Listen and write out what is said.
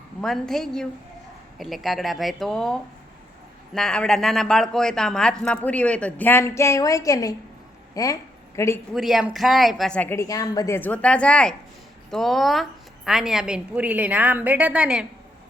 મન થઈ ગયું. એટલે કાગડાભાઈ તો ના, આવડા નાના બાળકો હોય તો આમ હાથમાં પૂરી હોય તો ધ્યાન ક્યાંય હોય કે નહીં? હે, ઘડીક પૂરી આમ ખાય, પાછા ઘડીક આમ બધે જોતા જાય. તો આની આ બેન પૂરી લઈને આમ બેઠા હતા ને.